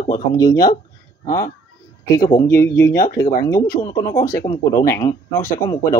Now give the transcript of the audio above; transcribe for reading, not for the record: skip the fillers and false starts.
Và không dư nhớt. Đó, khi cái phụng dư nhớt thì các bạn nhúng xuống nó sẽ có một cái độ nặng, nó sẽ có một cái độ.